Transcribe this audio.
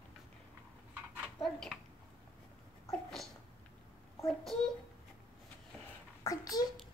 こっちこっちこっち。